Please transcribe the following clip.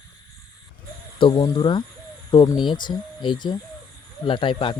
তো বন্ধুরা, টোপ নিয়েছে, এই যে লাটাই পাক।